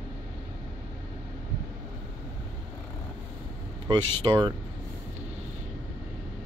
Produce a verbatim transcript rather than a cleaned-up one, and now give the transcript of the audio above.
Push start.